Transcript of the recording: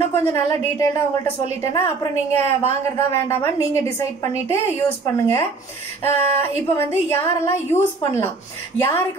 இன்னும் கொஞ்சம் நல்லா டீட்டெயில்டாக உங்கள்கிட்ட சொல்லிட்டேன்னா அப்புறம் நீங்கள் வாங்குறதா வேண்டாமான்னு நீங்கள் டிசைட் பண்ணிவிட்டு யூஸ் பண்ணுங்கள். இப்போ வந்து யாரெல்லாம் யூஸ் பண்ணலாம், யாருக்கு